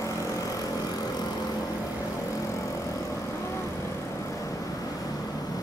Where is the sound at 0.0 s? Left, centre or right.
Left.